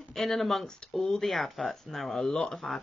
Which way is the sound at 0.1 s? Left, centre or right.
Centre.